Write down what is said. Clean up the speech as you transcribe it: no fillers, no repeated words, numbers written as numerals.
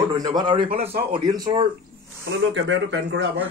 ধন্যবাদ। আৰু এইফালে চাওঁ, অডিয়েঞ্চৰ ফালেও কেমেৰাটো পেন কৰে আমাৰ।